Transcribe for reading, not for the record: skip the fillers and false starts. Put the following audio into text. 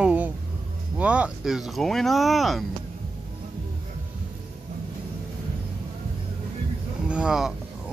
What is going on? No.